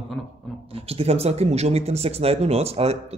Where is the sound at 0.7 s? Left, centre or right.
Right.